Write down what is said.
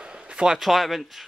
Five Tyrants.